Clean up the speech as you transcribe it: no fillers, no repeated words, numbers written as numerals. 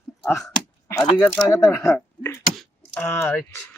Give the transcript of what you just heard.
అది కదా సంగతి. రైట్.